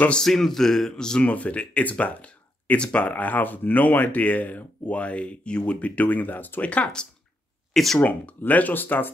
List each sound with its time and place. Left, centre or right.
0.1 s a man's voice: centre
1.2 s speech: left
7.7 s speech: centre
8.0 s speech: left